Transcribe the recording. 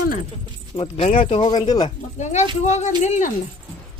ಮತ್ತು ಗಂಗಾವತಿ ಹೋಗಂದಿಲ್ಲ? ಮತ್ತು ಗಂಗಾವತಿಗೆ ಹೋಗಂದಿಲ್ಲ ನಾನು.